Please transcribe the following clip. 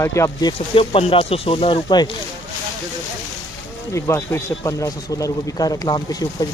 आप देख सकते हो 1516 रुपये। एक बार फिर से 1516 रुपये बिका रतलाम कृषि उपज।